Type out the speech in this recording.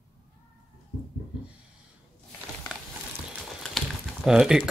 It